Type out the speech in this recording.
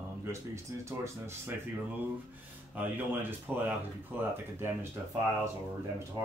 USB extension torch and safely remove. You don't want to just pull it out, because if you pull it out, that could damage the files or damage the hard.